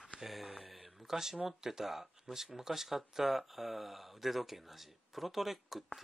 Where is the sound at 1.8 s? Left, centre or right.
Centre.